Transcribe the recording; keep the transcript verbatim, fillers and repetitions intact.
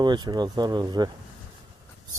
Вечора, зараз вже.